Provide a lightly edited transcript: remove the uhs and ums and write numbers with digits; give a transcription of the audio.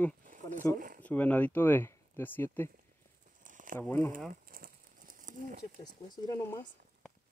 Su venadito de 7. Está bueno. Pinche pescuezo, mira nomás.